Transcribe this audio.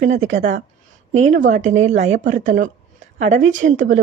చెప్పినది కదా. నేను వాటిని లయపరుతును. అడవి జంతువులు.